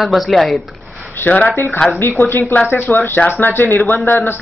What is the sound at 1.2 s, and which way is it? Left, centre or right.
Speech, left.